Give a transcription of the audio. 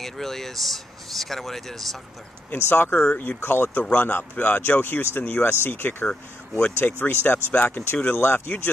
It really is just kind of what I did as a soccer player. In soccer, you'd call it the run-up. Joe Houston, the USC kicker, would take 3 steps back and 2 to the left.